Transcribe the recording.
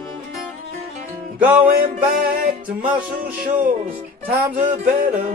Going back to Muscle Shoals, times are better.